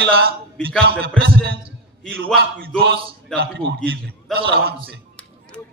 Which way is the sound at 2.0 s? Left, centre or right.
Centre.